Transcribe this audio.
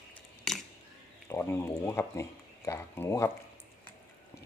ตอนหมูครับนี่กากหมูครับ